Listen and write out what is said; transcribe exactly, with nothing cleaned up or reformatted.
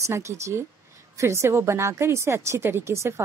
ना कीजिए, फिर से वो बनाकर इसे अच्छी तरीके से।